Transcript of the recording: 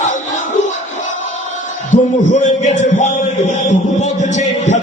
গুম হয়ে গেছে ভাই, তবু পথ চেয়ে।